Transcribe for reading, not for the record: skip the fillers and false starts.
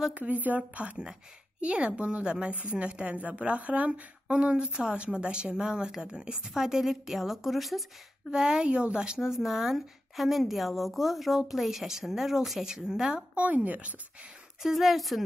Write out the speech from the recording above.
With your partner. Yenə bunu da mən sizin öhdənizə buraxıram. 10-cu çalışmadakı məlumatlardan istifadə edib dialoq qurursunuz və yoldaşınızla həmin dialoqu role play şəklində, rol şəklində oynayırsınız. Sizlər üçün.